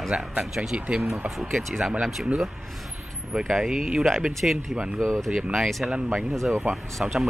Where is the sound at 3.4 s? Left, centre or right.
Centre.